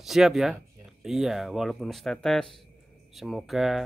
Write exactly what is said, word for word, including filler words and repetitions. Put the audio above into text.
Siap ya? Siap, siap. Iya, walaupun setetes, semoga.